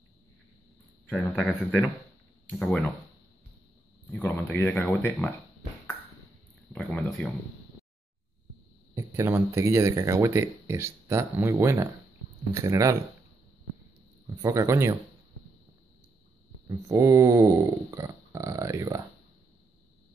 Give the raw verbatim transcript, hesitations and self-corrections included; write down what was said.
O sea, nota que el centeno está bueno. Y con la mantequilla de cacahuete, más. Recomendación. Es que la mantequilla de cacahuete está muy buena, en general. Enfoca, coño. Enfoca. Ahí va.